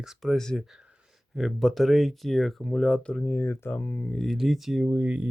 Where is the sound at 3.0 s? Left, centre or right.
Left.